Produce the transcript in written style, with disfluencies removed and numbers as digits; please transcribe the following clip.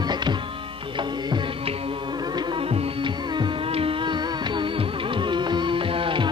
(no speech)